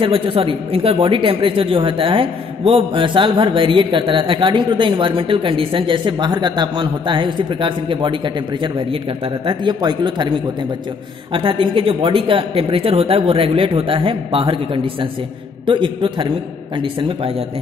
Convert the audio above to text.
बच्चों सॉरी, इनका body temperature जो होता है वो साल भर वेरिएट करता रहता है according to the environmental condition. जैसे बाहर का तापमान होता है उसी प्रकार से इनके बॉडी का टेम्परेचर वेरिएट करता रहता है। तो ये पोइकिलोथर्मिक होते हैं बच्चों, अर्थात इनके जो बॉडी का टेम्परेचर होता है वो रेगुलेट होता है बाहर के कंडीशन से, तो इक्टोथर्मिक कंडीशन में पाए जाते हैं।